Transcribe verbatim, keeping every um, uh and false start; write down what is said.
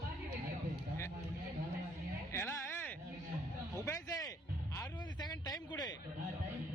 அடுத்து கவனமா இருங்க, கவனமா இருங்க. ஏலா ஏய் உபேஷ், அறுபது செகண்ட் டைம் கொடு. டைம்.